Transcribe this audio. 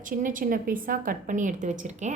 சின்ன சின்ன பீஸாக கட் பண்ணி எடுத்து வச்சுருக்கேன்.